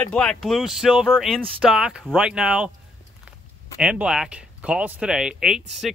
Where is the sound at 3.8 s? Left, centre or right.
Centre.